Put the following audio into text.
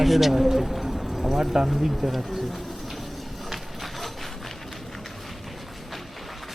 দেখাচ্ছে, আবার ডান দিক দেখাচ্ছে।